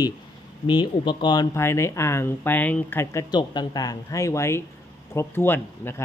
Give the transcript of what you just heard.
มีอุปกรณ์ภายในอ่างแปรงขัดกระจกต่างๆ ให้ไว้ครบถ้วนนะครั